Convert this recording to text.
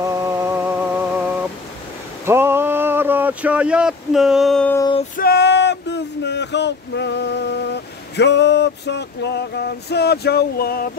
Къарачай атны сен бизни халкъны кёп сакълагъанса джауладан.